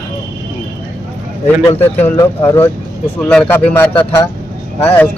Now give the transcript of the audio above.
यही बोलते थे उन लोग। और रोज उस लड़का भी मारता था।